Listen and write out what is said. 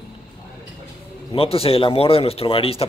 Nótese el amor de nuestro barista.